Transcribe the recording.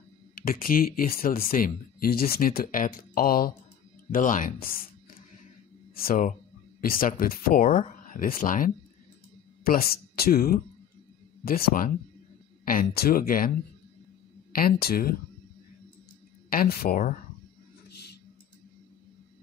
The key is still the same. You just need to add all the lines. So we start with 4, this line, plus 2, this one, and 2 again, and 2, and 4,